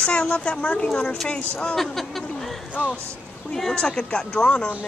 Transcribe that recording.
Say, I love that marking on her face. Oh, little, oh, sweet. Looks like it got drawn on there.